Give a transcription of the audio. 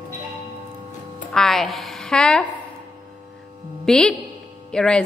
I have big eraser.